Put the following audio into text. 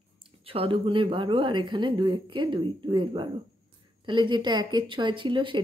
6 দুগুণে 12, আর এখানে 2 একে 2, 2-এর 12। তাহলে যেটা 1-এর 6 ছিল সেটা।